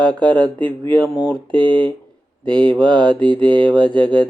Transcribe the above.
కర దివ్యమూర్తే దేవాదిదేవ.